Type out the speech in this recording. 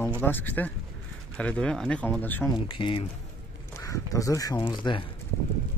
Будааст, ки харидори аниқ омаданашон мумкин. 2016.